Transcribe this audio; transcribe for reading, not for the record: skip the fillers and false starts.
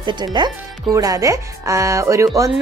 കൊടുത്തിട്ടുണ്ട്. കൂടാതെ ഒരു